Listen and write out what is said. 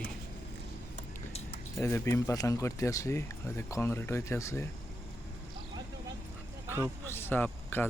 এই যে বিম পাতাং করতে আছি, ওই যে কংক্রিট হইতেছে, খুব চাপ কাজ।